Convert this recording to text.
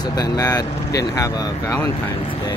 Have been mad didn't have a Valentine's Day.